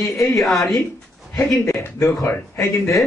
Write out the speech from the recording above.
핵인데, nuclear 핵인데.